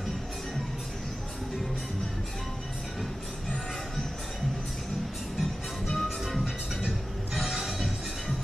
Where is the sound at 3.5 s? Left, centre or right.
Centre.